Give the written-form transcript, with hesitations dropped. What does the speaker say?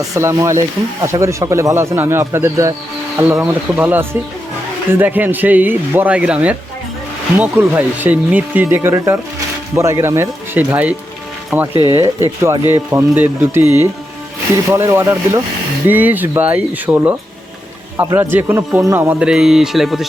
আসসালামু আলাইকুম। আশা করি সকলে ভালো আছেন। আমিও আপনাদের আল্লাহর রহমতে খুব ভালো আছি। দেখেন সেই বড়াই গ্রামের মকুল ভাই, সেই মিতি ডেকোরেটর বড়াই গ্রামের সেই ভাই আমাকে একটু আগে ফোন দিয়ে দুটি ত্রিপলের অর্ডার দিল, 20 বাই 16। আপনারা যে কোনো পণ্য আমাদের এই সেলাই প্রতিষ্ঠান।